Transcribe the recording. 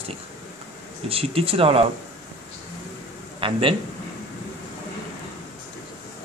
She takes it all out and then.